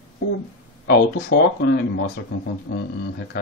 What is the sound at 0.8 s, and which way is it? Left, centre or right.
Speech, left.